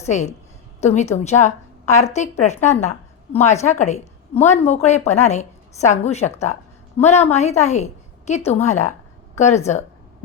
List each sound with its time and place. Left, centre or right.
0.0 s a woman's voice: left